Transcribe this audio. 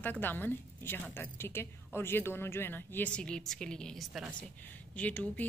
तक दामन है, यहाँ तक, ठीक है। और ये दोनों जो है ना ये स्लीव्स के लिए इस तरह से, ये 2 पीस।